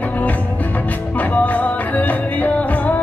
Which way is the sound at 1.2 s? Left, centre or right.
Left.